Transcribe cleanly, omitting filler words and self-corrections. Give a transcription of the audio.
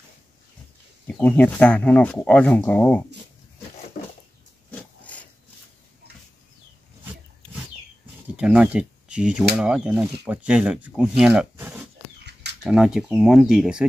Ces kub hnyiab tag, hnub no kuv ob zaug nkaus. Ces cov no ces tsis yuav los, cov no ces pov tseg lawm, tsis kub hnyiab lawm. Cov no ces kuv muab ntim lawm xwb.